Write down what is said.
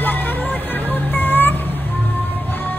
Ya kan muter-muter.